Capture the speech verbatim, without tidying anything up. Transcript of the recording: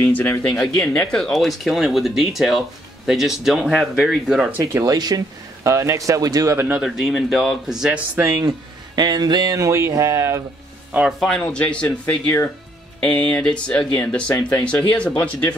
Jeans and everything. Again, NECA always killing it with the detail. They just don't have very good articulation. Uh, next up, we do have another Demon Dog Possessed thing. And then we have our final Jason figure. And it's, again, the same thing. So he has a bunch of different